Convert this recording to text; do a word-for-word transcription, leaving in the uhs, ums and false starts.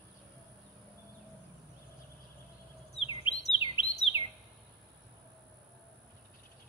(no speech)